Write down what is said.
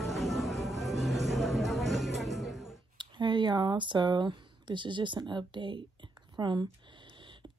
Hey y'all, so this is just an update from